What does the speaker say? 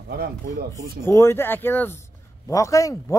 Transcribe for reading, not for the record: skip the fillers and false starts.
Qarang, qo'ylar turishini. Qo'yni akalar boqing.